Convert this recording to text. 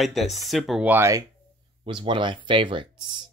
That Super Why was one of my favorites.